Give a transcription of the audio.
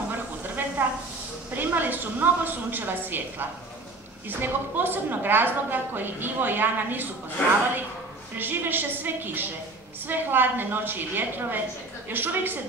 Vrhu drveta primali su mnogo sunčeva svjetla. Iz nekog posebnog razloga koji Ivo i Ana nisu poznavali, preživješe sve kiše, sve hladne noći i vjetrove, još uvijek se